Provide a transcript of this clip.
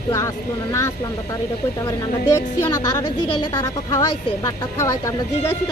তো আসলো না, না আসলো, আমরা তার এটা কইতে পারি না, আমরা দেখছিও না। তারা জিগাইলে তারা তো খাওয়াইছে, বাটটা খাওয়াইছে, আমরা জিগাইছি।